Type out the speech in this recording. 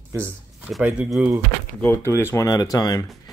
Because if I do go through this one at a time,